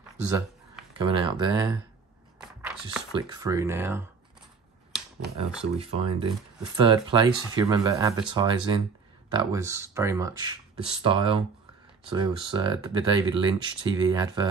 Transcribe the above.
Z coming out there. Just flick through now. What else are we finding? The Third Place, if you remember advertising, that was very much the style. So it was the David Lynch TV advert.